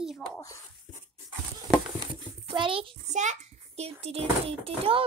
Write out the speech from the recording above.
Evil. Ready, set, do do do do do do.